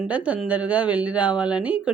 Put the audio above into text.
తొందరగా వెళ్ళి రావాలని. ఇక్కడ.